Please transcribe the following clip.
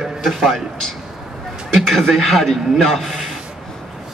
The fight because they had enough.